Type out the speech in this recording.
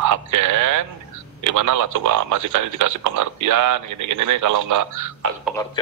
Agen, gimana lah coba majikannya dikasih pengertian gini-gini nih, kalau nggak kasih pengertian.